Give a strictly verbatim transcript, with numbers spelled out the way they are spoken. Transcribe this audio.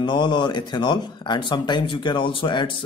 Or ethanol, and sometimes you can also add